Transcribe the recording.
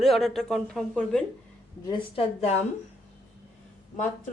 অর্ডারটা কনফার্ম করবেন। ড্রেসটার দাম মাত্র।